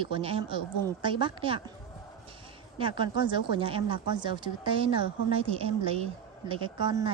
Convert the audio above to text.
Của nhà em ở vùng Tây Bắc đấy ạ. Đây, còn con dấu của nhà em là con dấu chữ TN. Hôm nay thì em lấy cái con này.